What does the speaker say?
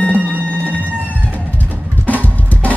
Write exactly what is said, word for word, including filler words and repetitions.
(no speech)